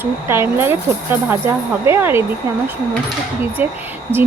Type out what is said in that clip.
Time লাগে, থোরটা ভাজা হবে। আর এদিকে আমার সমস্ত ফ্রিজের।